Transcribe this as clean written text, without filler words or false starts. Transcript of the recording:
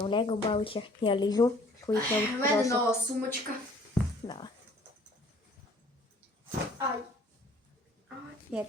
В Лего бавиться, я лежу своїх нових У мене кросах. Нова сумочка. Да. Ай. Ай. Я.